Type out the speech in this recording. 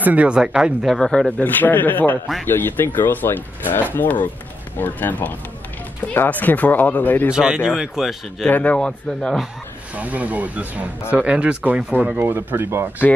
Cindy was like, I never heard of this brand before. Yo, you think girls like pads more or tampon? Asking for all the ladies out there. Genuine question, genuine. Daniel wants to know. So I'm going to go with this one. So Andrew's going for I'm going to go with a pretty box.